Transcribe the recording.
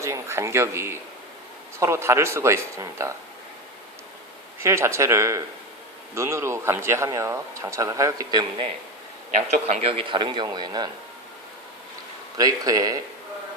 간격이 서로 다를 수가 있습니다. 휠 자체를 눈으로 감지하며 장착을 하였기 때문에 양쪽 간격이 다른 경우에는 브레이크의